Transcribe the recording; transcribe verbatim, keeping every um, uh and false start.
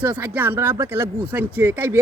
সাজ্জা আমরা আব্বা কেলা গুছ আনছে কাইবে।